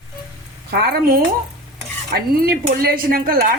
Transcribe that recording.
కారము అన్ని పొల్లేసినాక.